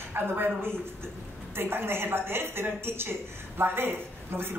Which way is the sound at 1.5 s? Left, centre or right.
Right.